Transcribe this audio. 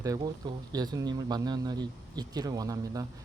되고 또 예수님을 만나는 날이 있기를 원합니다.